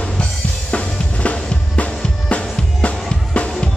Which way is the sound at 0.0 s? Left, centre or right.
Left.